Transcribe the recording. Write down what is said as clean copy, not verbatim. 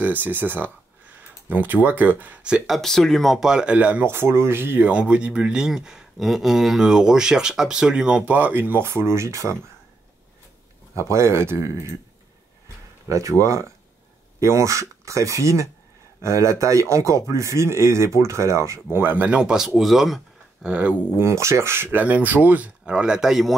C'est ça. Donc tu vois que c'est absolument pas la morphologie en bodybuilding. On ne recherche absolument pas une morphologie de femme. Après, là tu vois, les hanches très fines, la taille encore plus fine et les épaules très larges. Bon, bah, maintenant on passe aux hommes, où on recherche la même chose. Alors la taille est moins